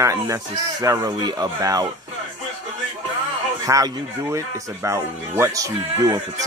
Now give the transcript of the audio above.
Not necessarily about how you do it, it's about what you do. And